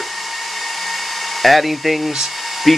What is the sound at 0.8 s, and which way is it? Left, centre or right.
Hair dryer, centre.